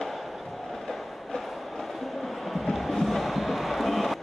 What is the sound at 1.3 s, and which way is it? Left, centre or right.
Train, centre.